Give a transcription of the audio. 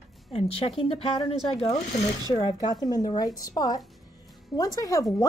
And checking the pattern as I go to make sure I've got them in the right spot. Once I have one